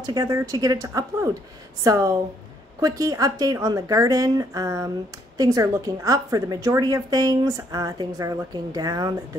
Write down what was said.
Together to get it to upload. So quickie update on the garden. Things are looking up for the majority of things. Things are looking down. The